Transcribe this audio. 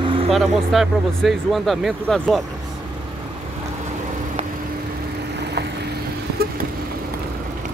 Para mostrar para vocês o andamento das obras.